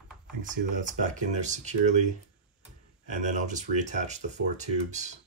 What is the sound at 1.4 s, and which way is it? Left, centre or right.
Speech, right.